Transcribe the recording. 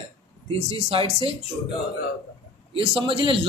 तीसरी साइड से छोटा होता है। ये समझ लें।